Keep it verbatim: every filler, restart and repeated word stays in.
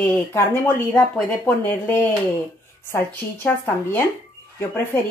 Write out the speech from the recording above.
Eh, carne molida, puede ponerle salchichas también. Yo preferí.